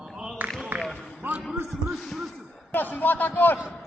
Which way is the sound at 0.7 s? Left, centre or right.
Right.